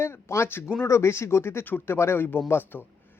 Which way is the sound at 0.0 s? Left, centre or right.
Left.